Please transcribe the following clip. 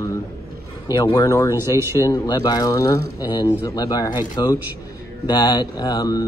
You know, we're an organization led by our owner and led by our head coach that